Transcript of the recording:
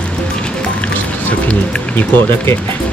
ちょっと先に2個だけ。